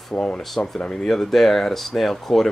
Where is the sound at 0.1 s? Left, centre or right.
Left.